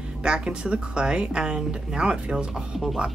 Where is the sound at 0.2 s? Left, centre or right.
Centre.